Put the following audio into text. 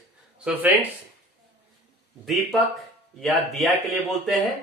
So friends, दीपक या दिया के लिए बोलते हैं।